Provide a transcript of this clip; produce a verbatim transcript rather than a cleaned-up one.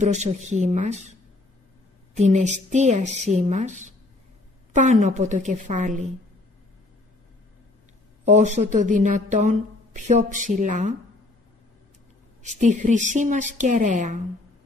Προσοχή μας, την εστίασή μας πάνω από το κεφάλι, όσο το δυνατόν πιο ψηλά, στη χρυσή μας κεραία.